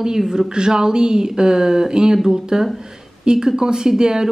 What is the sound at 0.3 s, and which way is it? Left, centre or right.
Speech, centre.